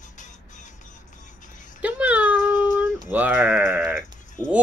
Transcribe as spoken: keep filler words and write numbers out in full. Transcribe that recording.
Come on. Work.